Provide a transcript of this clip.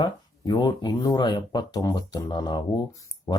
279ನ್ನು ನಾವು.